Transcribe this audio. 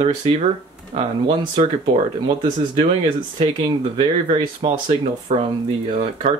The receiver on one circuit board, and what this is doing is it's taking the very, very small signal from the